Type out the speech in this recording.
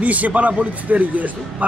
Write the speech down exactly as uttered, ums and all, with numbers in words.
Μίσησε πάρα πολύ τις πτέρυγές του.